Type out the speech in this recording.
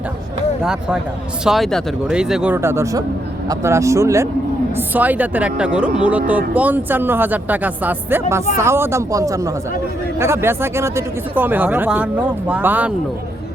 দাঁত ছয়টা। 6 দাঁতের গরু। এই যে গরুটা দর্শক আপনারা শুনলেন, 6 দাঁতের একটা গরু, মূলত 55,000 টাকা চাচ্ছে বা চাওয়া দাম 55,000 টাকা। বেচা কেনাতে একটু কিছু কমে হবে না? 52। 52।